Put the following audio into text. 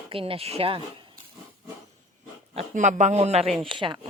Okay na siya. At mabango na rin siya.